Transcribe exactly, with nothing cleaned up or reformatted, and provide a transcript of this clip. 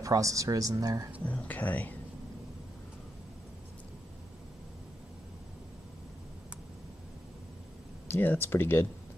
Processor is in there. Okay. Yeah, that's pretty good.